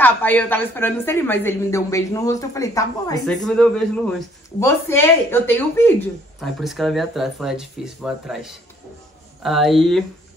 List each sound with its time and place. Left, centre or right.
0.0 s a woman's voice: centre